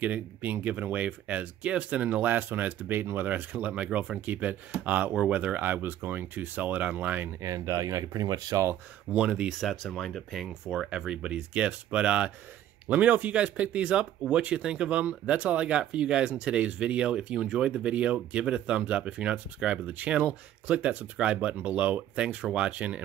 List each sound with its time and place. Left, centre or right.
0.0 s speech: right
7.4 s speech: right
9.1 s speech: centre
9.5 s speech: centre
10.4 s speech: centre
10.9 s speech: centre